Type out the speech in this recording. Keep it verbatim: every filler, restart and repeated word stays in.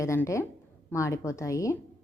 లేదంటే మాడిపోతాయి.